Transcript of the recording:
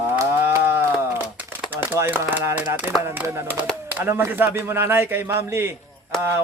Wow! Tuwan-tuwa yung mga nanay natin na nandun nanonood. Ano masasabi mo, nanay, kay Ma'am Lee?